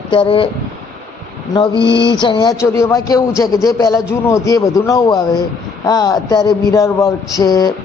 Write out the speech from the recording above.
અત્યારે નવી ચણિયાચોળીઓમાં કેવું છે કે જે પહેલાં જૂનું હતું એ બધું નવું આવે. હા, અત્યારે મિરર વર્ક છે.